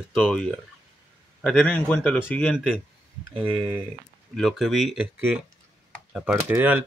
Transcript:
Steuer. A tener en cuenta lo siguiente, lo que vi es que la parte de alto.